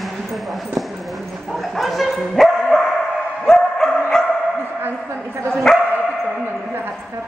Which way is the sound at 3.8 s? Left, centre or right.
Centre.